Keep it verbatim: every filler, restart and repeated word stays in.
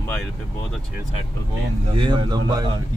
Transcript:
Mobile पे बहुत अच्छे सेट होते हैं। ये हम लंबा।